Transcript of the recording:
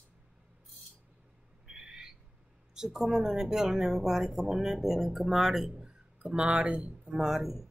So come on in the building, everybody. Come on in the building. Kamari, Kamari, Kamari.